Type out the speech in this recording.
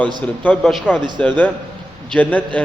Aleyhi ve sellem. Tabi başka hadislerde cennet